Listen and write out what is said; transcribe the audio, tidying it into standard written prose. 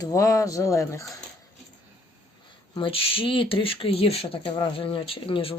Два зелених. Мечі трішки гірше таке враження, ніж.